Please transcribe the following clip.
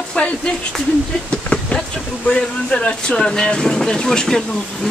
Payda iştirince. Açık bu evimde açılan evimde. Hoş geldiniz.